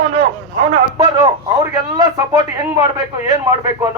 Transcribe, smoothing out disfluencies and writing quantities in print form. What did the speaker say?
ಅವನು ಅಕ್ಬರ್, ಅವ್ರಿಗೆಲ್ಲ ಸಪೋರ್ಟ್ ಹೆಂಗ್ ಮಾಡ್ಬೇಕು, ಏನ್ ಮಾಡ್ಬೇಕು ಅನ್ನೋ.